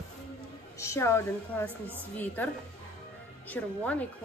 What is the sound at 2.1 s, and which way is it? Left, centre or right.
Speech, centre.